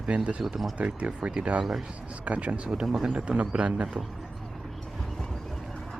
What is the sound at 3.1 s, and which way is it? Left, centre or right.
Speech, right.